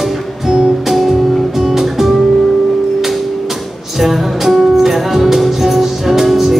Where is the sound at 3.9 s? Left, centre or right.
Centre.